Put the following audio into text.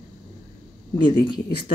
ये देखिए इस तरह।